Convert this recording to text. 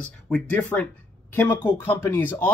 With different chemical companies.